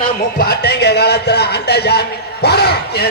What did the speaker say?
பாட்டங்க காலத்துல ஆண்ட சாமி.